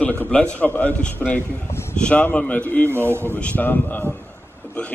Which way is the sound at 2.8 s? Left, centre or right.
Right.